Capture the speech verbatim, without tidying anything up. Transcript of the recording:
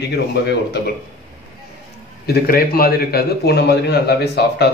ரொம்பவே ஒர்த்தபிள். இது கிரேப் மாதிரி இருக்காது, பூனை மாதிரி நல்லாவே சாஃப்டாக.